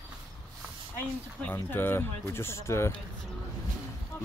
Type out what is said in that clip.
And we're just.